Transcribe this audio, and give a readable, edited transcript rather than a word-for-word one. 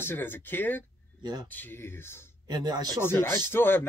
As a kid? Yeah. Jeez. And I saw I still have.